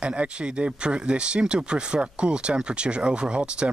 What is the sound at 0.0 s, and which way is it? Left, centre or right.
Speech, right.